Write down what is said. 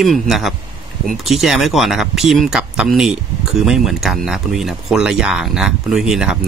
มพ์นะครับผมชี้แจงไว้ก่อนนะครับพิมพ์กับตำหนิคือไม่เหมือนกันนะเพื่อนๆนะคนละอย่างนะเพื่อนๆนะครับ